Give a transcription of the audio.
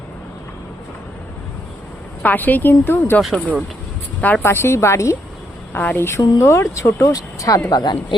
পাশেই কিন্তু যশোর রোড, তার পাশেই বাড়ি, আর এই সুন্দর ছোট ছাদ বাগান।